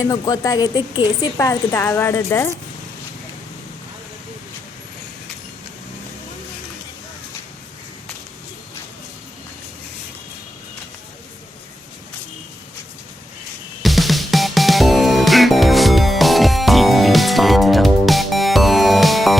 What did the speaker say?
ನಿಮಗೆ ಗೊತ್ತಾಗೈತಿ KC park ಧಾರವಾಡದ. 15 minutes later.